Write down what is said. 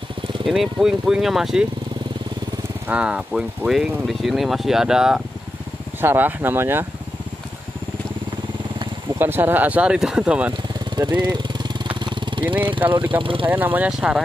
Ini puing-puingnya masih. Nah, puing-puing di sini masih ada sarah namanya. Bukan Sarah Azhari teman-teman. Jadi ini kalau di kampung saya namanya sarah.